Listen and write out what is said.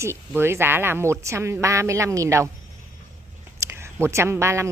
Chị với giá là 135.000 đồng. 135.